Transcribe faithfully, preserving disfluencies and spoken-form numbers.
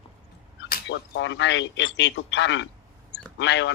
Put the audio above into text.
อวยพรให้ FC ทุกท่านในวัน